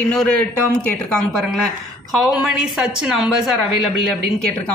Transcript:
இன்னொரு டேர்ம் கேட்டிருக்காங்க பாருங்களேன். How many such numbers are available அப்படின்னு கேட்டிருக்காங்க.